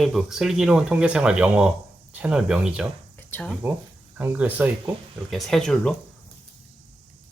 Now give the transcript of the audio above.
슬기로운 통계생활 영어 채널 명이죠. 그쵸. 그리고 한글 써 있고 이렇게 세 줄로.